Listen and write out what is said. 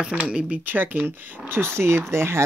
Definitely be checking to see if they have.